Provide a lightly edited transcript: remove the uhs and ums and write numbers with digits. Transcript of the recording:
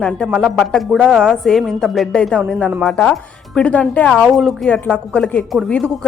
అంటే మళ్ళీ బట్టకు కూడా సేమ్ ఇంత బ్లడ్ అయితే ఉన్నిందనమాట. పిడుదంటే ఆవులకి అట్లా కుక్కలకి ఎక్కువ, వీధి కుక్క.